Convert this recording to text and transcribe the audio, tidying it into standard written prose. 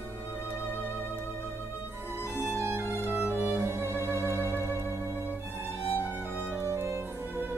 (no speech)